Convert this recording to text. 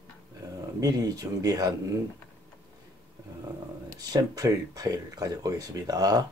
미리 준비한 샘플 파일을 가져오겠습니다.